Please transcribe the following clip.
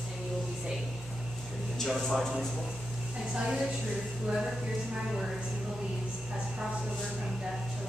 And you will be saved. Okay, and John 5:24. I tell you the truth, whoever hears my words and believes has crossed over from death to